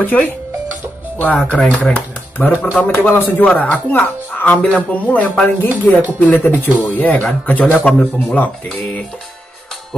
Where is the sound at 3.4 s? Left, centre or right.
Left.